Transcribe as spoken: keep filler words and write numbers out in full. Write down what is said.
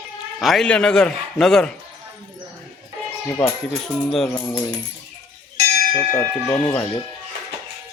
अहिल्यानगर नगर. हे पहा, किती सुंदर रांगोळी स्वतः ते बनवून राहिलेत.